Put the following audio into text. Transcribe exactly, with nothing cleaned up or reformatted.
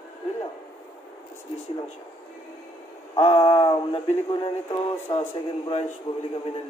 Yun lang. Mas easy lang siya. Um, nabili ko na nito sa second branch. Bumili kami ng